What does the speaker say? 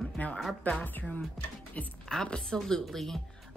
Now our bathroom is absolutely